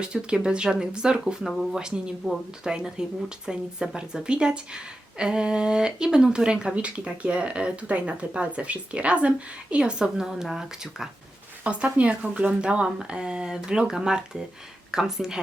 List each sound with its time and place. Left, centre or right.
0.0 s speech: centre
11.6 s speech: right; by 15.4 s centre